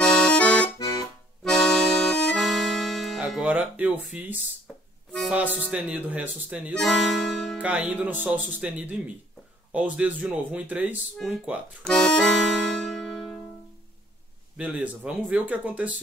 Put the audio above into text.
Agora eu fiz Fá sustenido, Ré sustenido, caindo no Sol sustenido e Mi. Ó os dedos de novo, 1 e 3, 1 e 4. Beleza, vamos ver o que aconteceu.